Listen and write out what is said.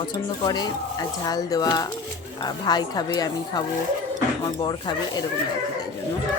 পছন্দ করে। আর ঝাল দেওয়া, ভাই খাবে, আমি খাবো, আমার বর খাবে, এরকম আর কি, তাই জন্য।